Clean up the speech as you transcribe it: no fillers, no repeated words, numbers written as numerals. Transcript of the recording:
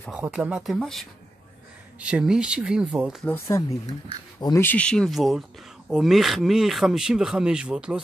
לפחות למדתם משהו. שמ-70 וולט לא שמים, או מ-60 וולט, או מ-55 וולט לא.